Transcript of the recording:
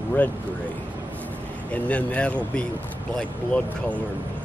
Red gray. And then that'll be like blood colored.